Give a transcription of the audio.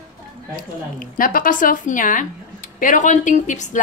Kahit wala na. Napaka-soft niya. Pero konting tips lang.